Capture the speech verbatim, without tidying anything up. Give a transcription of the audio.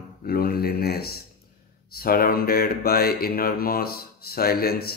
loneliness. Surrounded by enormous silence.